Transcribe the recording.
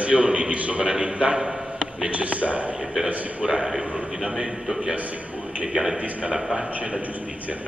Di sovranità necessarie per assicurare un ordinamento che garantisca la pace e la giustizia.